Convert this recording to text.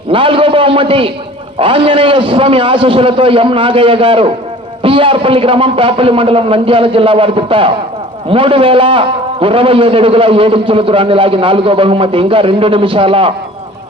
నాలుగో బహుమతి ఆంజనేయ స్వామి ఆశీస్సులతో ఎం నాగయ్య గారు, పిఆర్పల్లి గ్రామం, ప్యాపిలి మండలం, నంద్యాల జిల్లా వారి జత 3027 అడుగుల 7 ఇంచుల దూరాన్ని లాగి నాలుగో బహుమతి. ఇంకా 2 నిమిషాల.